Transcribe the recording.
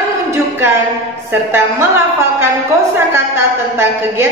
Menunjukkan serta melafalkan kosakata tentang kegiatan.